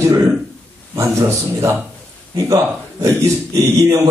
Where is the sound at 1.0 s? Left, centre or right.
Right.